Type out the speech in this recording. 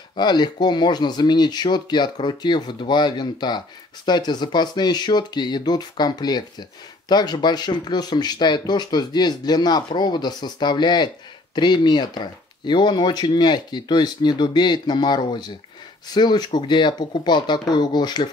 а легко можно заменить щетки, открутив два винта. Кстати, запасные щетки идут в комплекте. Также большим плюсом считаю то, что здесь длина провода составляет 3 метра. И он очень мягкий, то есть не дубеет на морозе. Ссылочку, где я покупал такую углошлифовальную